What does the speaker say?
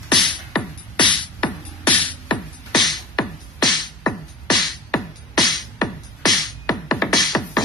(no speech)